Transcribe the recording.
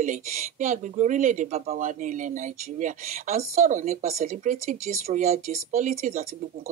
Ní agbègbè orílẹ̀-èdè bàbá wa ní ilẹ̀ Nàìjíríà. À ń sọ̀rọ̀ nípa celebrity gist, royal gist, politics àti gbogbo nǹkan.